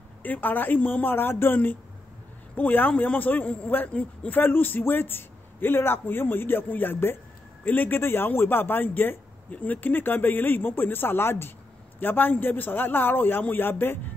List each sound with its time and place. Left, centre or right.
0.2 s a man's voice: left